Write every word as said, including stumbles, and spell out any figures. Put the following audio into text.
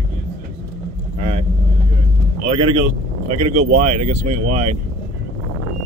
All right. Well, I gotta go. I gotta go wide. I gotta swing it wide.